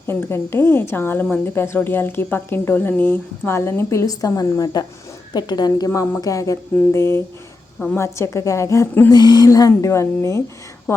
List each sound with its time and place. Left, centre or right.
0.1 s a woman's voice: left
9.1 s a woman's voice: left